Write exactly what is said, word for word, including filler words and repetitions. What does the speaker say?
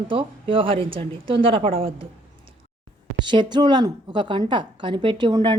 వ్యవహరించండి. తొందరపడవద్దు. శత్రువులను ఒక కంట కనిపెట్టి ఉండండి.